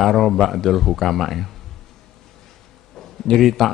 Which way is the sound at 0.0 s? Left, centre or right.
Centre.